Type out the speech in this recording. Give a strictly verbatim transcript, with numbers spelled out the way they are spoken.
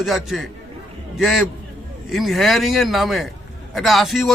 যাচ্ছে যে ইন হেয়ারিংয়ের নামে একটা আশি।